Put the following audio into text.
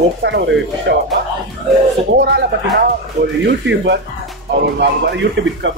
ஒர்த்தான ஒரு fish shawarma. So ஓவரால பார்த்தீங்கன்னா ஒரு யூடியூபர் அவங்க வர யூடியூப் இன்கம்.